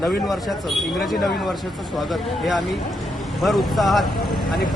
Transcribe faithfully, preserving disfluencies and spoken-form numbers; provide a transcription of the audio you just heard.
नवीन वर्षाचं, इंग्रजी नवीन वर्षाचं स्वागत हे आम्ही भर उत्साहात आणि.